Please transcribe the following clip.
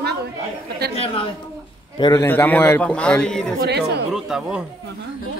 Pero necesitamos el Por eso. Bruta vos.